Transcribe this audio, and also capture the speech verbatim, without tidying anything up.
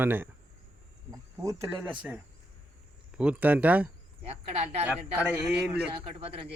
పూర్తి లేదు. పూర్తి అంటే ఎక్కడ అడ్డాలు ఎక్కడ ఏం లేదు. కట్టుభద్రం.